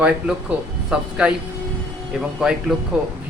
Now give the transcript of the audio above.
কয়েক লক্ষ সাবস্ক্রাইব এবং কয়েক লক্ষ।